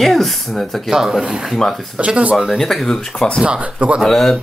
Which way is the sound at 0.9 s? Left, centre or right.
Centre.